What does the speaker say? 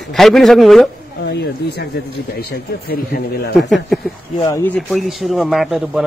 खाइ पनि सक्नुभयो? यो दुई साग जति चाहिँ भइसक्यो, फेरि खाने बेला भएको छ। यो चाहिँ पहिले सुरुमा माटोहरू।